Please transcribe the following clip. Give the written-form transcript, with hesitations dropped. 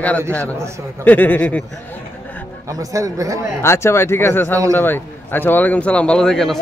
আচ্ছা ভাই ঠিক আছে, সালাম ভাই। আচ্ছা ওয়ালাইকুম সালাম, ভালো থাকেন।